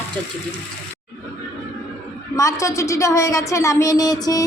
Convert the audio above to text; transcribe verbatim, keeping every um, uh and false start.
চচ্চড়ি। মাছ চচ্চড়িটা হয়ে গেছে, নামিয়ে নিয়েছি।